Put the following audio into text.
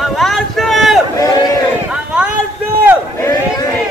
आवाज दो, आवाज दो।